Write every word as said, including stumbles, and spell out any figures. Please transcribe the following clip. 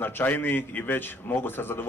Značajniji i već mogu sa zadovoljstvom.